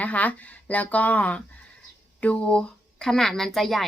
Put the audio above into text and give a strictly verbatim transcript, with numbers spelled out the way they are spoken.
นะคะ แล้วก็ ดูขนาดมันจะใหญ่